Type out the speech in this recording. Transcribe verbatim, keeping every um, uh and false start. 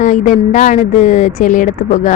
ഇതെന്താണിത്, ചെളിയിടത്ത് പുക.